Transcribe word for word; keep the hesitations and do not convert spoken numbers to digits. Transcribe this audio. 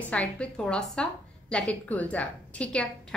Side पे थोड़ा सा let it cool down, ठीक है।